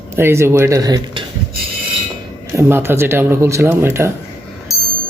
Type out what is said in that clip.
এই যে Werder head মাথা যেটা আমরা খুলছিলাম এটা।